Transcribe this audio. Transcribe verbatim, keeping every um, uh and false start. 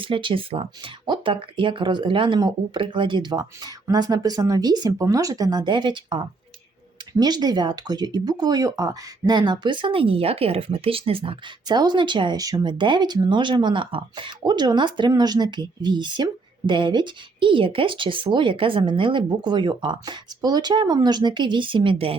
Числа. От так, як розглянемо у прикладі два. У нас написано вісім помножити на дев'ять а. Між дев'яткою і буквою А не написаний ніякий арифметичний знак. Це означає, що ми дев'ять множимо на А. Отже, у нас три множники: вісім, дев'ять і якесь число, яке замінили буквою А. Сполучаємо множники вісім і дев'ять.